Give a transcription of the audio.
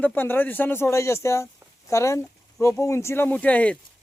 15 दिवसांना सोडायची असत्या, कारण रोपं उंचीला मोठी आहेत.